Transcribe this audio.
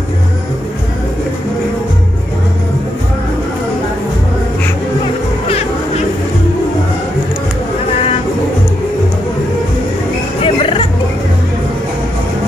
Ya berat.